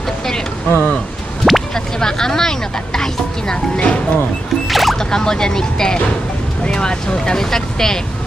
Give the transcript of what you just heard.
売ってる。うんうん。私は甘いのが大好きなんで、ちょっとカンボジアに来てこれは超食べたくて。